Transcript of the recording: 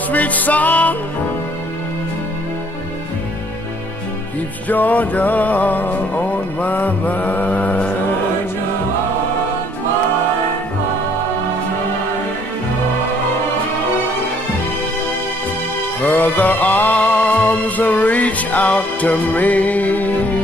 Sweet song keeps Georgia on my mind. Other arms reach out to me.